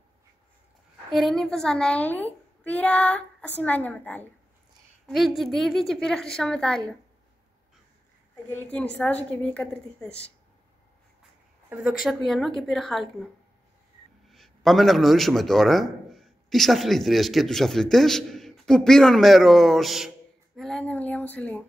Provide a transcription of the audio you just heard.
Ειρήνη Βαζανέλη, πήρα ασημένιο μετάλλιο. Βίκυ Ντίδη και πήρα χρυσό μετάλλιο. Αγγελική Νιστάζου και βγήκα τρίτη θέση. Ευδοξία Κουλιανού και πήρα χάλκινο. Πάμε να γνωρίσουμε τώρα τις αθλήτριες και τους αθλητές που πήραν μέρος. Με λένε Εμιλία Μουσουλή.